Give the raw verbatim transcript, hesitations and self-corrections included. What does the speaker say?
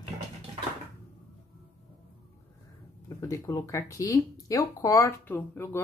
Pra poder colocar aqui. Eu corto, eu gosto.